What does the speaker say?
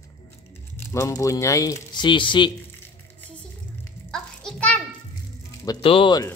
Mempunyai sisi. Sisi. Oh, ikan. Betul.